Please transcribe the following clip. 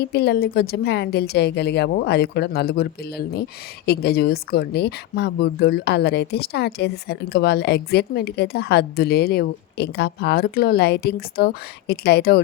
పిల్లల్ని కొంచెం హ్యాండిల్ చేయగలిగాము. అది కూడా నలుగురు పిల్లల్ని. ఇంకా చూసుకోండి, మా బుడ్డోళ్ళు అల్లరైతే స్టార్ట్ చేసేసారు. ఇంకా వాళ్ళ ఎగ్జైట్మెంట్కి అయితే హద్దులే లేవు. ఇంకా పార్క్లో లైటింగ్స్తో ఇట్లయితే.